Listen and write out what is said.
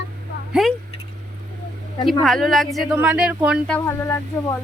হেই, কি ভালো লাগছে তোমাদের? কোনটা ভালো লাগছে বলো।